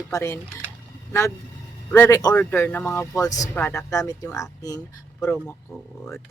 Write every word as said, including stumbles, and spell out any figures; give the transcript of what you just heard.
Pa rin nag-re-order ng mga Volts product gamit yung aking promo code.